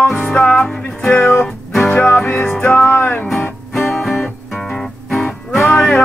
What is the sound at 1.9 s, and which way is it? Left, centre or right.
Music, left.